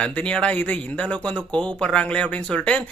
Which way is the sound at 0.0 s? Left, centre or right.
Left.